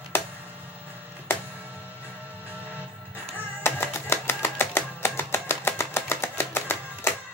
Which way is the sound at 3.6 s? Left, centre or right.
Left.